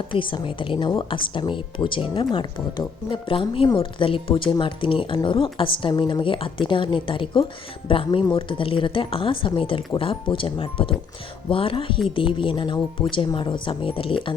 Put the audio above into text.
ರಾತ್ರಿ ಸಮಯದಲ್ಲಿ ನಾವು ಅಷ್ಟಮಿ ಪೂಜೆಯನ್ನು ಮಾಡ್ಬೋದು. ಇನ್ನು ಬ್ರಾಹ್ಮಿ ಮುಹೂರ್ತದಲ್ಲಿ ಪೂಜೆ ಮಾಡ್ತೀನಿ ಅನ್ನೋರು ಅಷ್ಟಮಿ ನಮಗೆ 16ನೇ ತಾರೀಕು ಬ್ರಾಹ್ಮಿ ಮುಹೂರ್ತದಲ್ಲಿರುತ್ತೆ, ಆ ಸಮಯದಲ್ಲಿ ಕೂಡ ಪೂಜೆ ಮಾಡ್ಬೋದು. ವಾರಾಹಿ ದೇವಿಯನ್ನು ನಾವು ಪೂಜೆ ಮಾಡೋ ಸಮಯದಲ್ಲಿ.